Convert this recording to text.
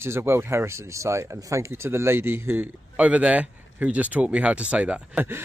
Which is a World Heritage Site, and thank you to the lady who over there who just taught me how to say that.